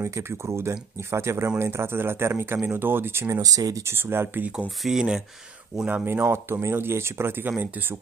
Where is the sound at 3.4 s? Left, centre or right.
Right.